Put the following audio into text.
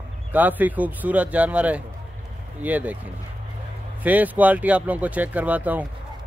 काफ़ी खूबसूरत जानवर है। ये देखें जी, फेस क्वालिटी आप लोगों को चेक करवाता हूँ।